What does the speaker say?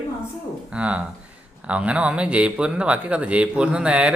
മാസവും. ആ, അങ്ങനെ മമ്മി ജയ്പൂരിന്റെ ബാക്കി കഥ. ജയ്പൂരിൽ നിന്ന് നേരെ.